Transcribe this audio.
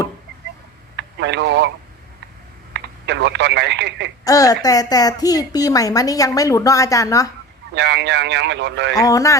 ไม่รู้ จะหลุดตอนไหน เออ แต่ที่ปีใหม่มานี้ยังไม่หลุดเนาะอาจารย์เนาะ ยังไม่หลุดเลย อ๋อน่า